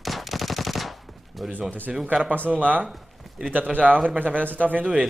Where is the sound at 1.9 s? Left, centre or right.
Centre.